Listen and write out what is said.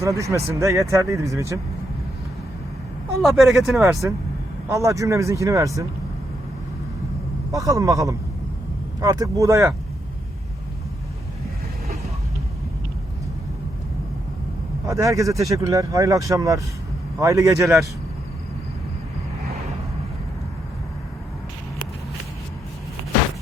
Düşmesin de yeterliydi bizim için. Allah bereketini versin. Allah cümlemizinkini versin. Bakalım bakalım. Artık buğdaya. Hadi herkese teşekkürler. Hayırlı akşamlar. Hayırlı geceler.